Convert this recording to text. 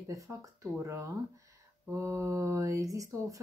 Pe factură există o